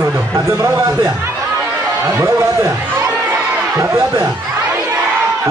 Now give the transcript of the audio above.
Atĩ mũrauga atĩa? Mũrauga atĩa? Atĩ atĩa?